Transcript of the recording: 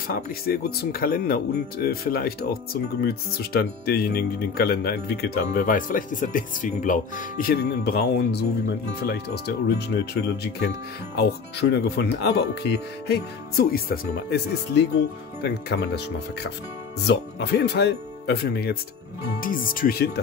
Farblich sehr gut zum Kalender und vielleicht auch zum Gemütszustand derjenigen, die den Kalender entwickelt haben. Wer weiß, vielleicht ist er deswegen blau. Ich hätte ihn in braun, so wie man ihn vielleicht aus der Original Trilogy kennt, auch schöner gefunden. Aber okay, hey, so ist das nun mal. Es ist Lego, dann kann man das schon mal verkraften. So, auf jeden Fall öffnen wir jetzt dieses Türchen.